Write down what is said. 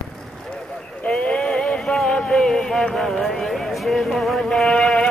ए बाबे हवाइज मौला।